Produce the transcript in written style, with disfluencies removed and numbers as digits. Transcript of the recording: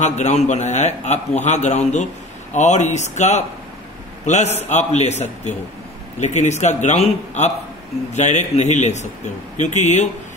Ground बनाया है, आप वहां ग्राउंड दो और इसका प्लस आप ले सकते हो, लेकिन इसका ग्राउंड आप डायरेक्ट नहीं ले सकते हो, क्योंकि ये।